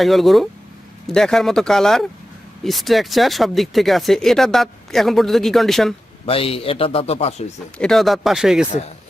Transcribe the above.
শাহিওয়াল গরু, দেখার মতো কালার, স্ট্রাকচার সব দিক থেকে আছে। এটা দাঁত এখন পর্যন্ত কি কন্ডিশন? ভাই, এটা দাঁত পাস হয়েছে। এটাও দাঁত পাশ হয়ে গেছে। হ্যাঁ।